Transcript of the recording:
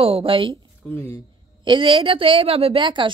ও ভাই, এই যে এটা তো এইভাবে বেঁকা।